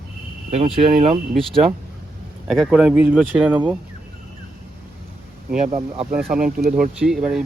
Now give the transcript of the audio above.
দেখুন ছিঁড়ে নিলাম বীজটা, এক এক করে আমি বীজগুলো ছিঁড়ে নেবো, নিয়ে আপনাদের সামনে আমি তুলে ধরছি। এবার এই